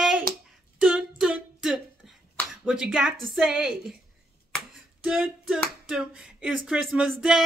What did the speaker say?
Dun, dun, dun. What you got to say? Dun, dun, dun. It's Christmas Day.